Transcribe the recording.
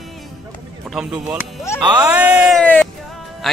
প্ৰথমটো বল।